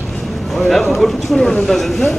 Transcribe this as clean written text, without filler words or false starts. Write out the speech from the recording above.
లేకపోతే కొట్టించుకుని ఉంటారు తెలుసా.